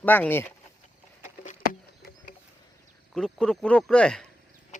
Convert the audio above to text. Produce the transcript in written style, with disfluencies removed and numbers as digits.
บ้างนี่ กรุกกรุกกรุกเลย